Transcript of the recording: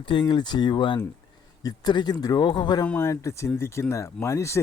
കൃത്യങ്ങൾ ചെയ്യുവാൻ ഇത്രയ്ക്കും ദ്രോഹപരമായിട്ട് ചിന്തിക്കുന്ന മനുഷ്യ.